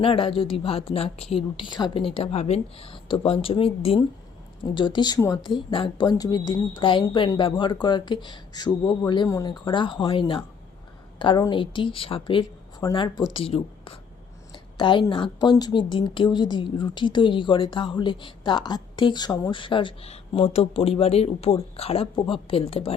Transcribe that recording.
আপনারা যদি ভাত না খেয়ে রুটি খাবেন এটা ভাবেন, তো পঞ্চমীর দিন জ্যোতিষ মতে নাগপঞ্চমীর দিন ফ্রাইং প্যান ব্যবহার করাকে শুভ বলে মনে করা হয় না, কারণ এটি সাপের ফনার প্রতিরূপ। তাই নাগপঞ্চমীর দিন কেউ যদি রুটি তৈরি করে তাহলে তা আর্থিক সমস্যার মতো পরিবারের উপর খারাপ প্রভাব ফেলতে পারে।